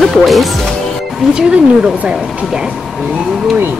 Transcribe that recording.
The boys. These are the noodles I like to get.